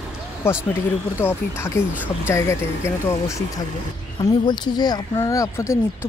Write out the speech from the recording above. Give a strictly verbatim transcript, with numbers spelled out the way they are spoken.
কসমেটিকের উপর তো অফই থাকেই সব জায়গাতে, এখানে তো অবশ্যই থাকবে। আমি বলছি যে আপনারা আপনাদের নিত্য।